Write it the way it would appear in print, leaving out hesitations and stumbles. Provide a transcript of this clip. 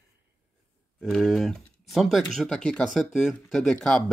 Są także takie kasety TDK-B.